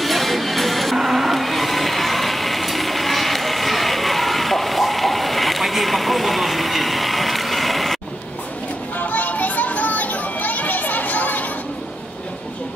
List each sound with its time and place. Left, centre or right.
0.0 s music: centre
8.9 s children playing: left